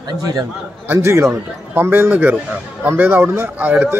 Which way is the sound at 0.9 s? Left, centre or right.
Right.